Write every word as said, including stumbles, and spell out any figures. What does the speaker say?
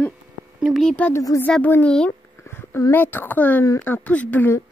N'oubliez pas de vous abonner, mettre euh, un pouce bleu.